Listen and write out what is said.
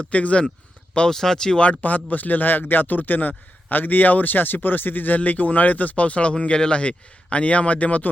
प्रत्येकजण पावसाची वाट पाहत बसलेला आहे अगदी आतुरतेनं. अगदी यावर्षी अशी परिस्थिती झाली की उन्हाळ्यातच पावसाळा होऊन गेलेला आहे आणि या माध्यमातून.